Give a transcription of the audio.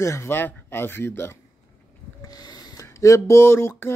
Preservar a vida. Eborucan.